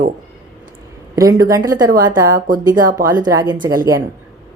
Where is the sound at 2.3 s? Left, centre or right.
Right.